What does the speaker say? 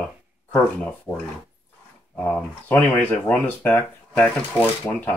curved enough for you. So anyways, I've run this back and forth one time.